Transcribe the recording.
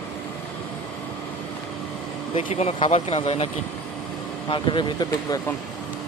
দেখি কোনো খাবার কেনা যায় নাকি। মার্কেটের ভিতর ঢুকবো এখন।